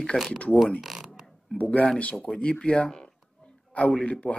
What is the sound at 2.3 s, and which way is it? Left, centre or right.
A man's voice, left.